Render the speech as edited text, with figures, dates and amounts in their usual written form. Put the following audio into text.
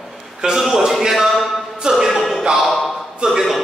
可是如果今天呢，这边浓度高，这边浓